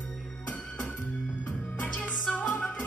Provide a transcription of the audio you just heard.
I just wanna be.